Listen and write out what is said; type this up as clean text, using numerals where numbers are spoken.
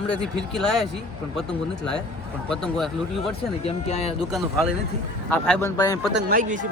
ગામડેથી ફિરકી લાયા છીએ, પણ પતંગો નથી લાયા. પણ પતંગો આ લૂંટવી પડશે ને, કેમ કે અહીંયા દુકાનો ફાળે નથી. આ ભાઈબંધ પાસે પતંગ માગી છે.